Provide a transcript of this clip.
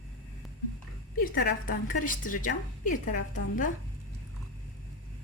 Bir taraftan karıştıracağım. Bir taraftan da.